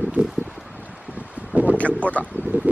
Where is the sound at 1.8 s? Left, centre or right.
Left.